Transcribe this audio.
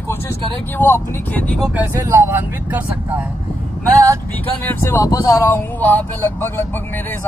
कोशिश करे कि वो अपनी खेती को कैसे लाभान्वित कर सकता है। मैं आज बीकानेर से वापस आ रहा हूँ। वहाँ पे लगभग मेरे हिसाब